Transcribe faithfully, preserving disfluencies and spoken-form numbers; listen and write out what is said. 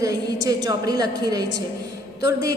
રહી છે, ચોપડી લખી રહી છે. તો.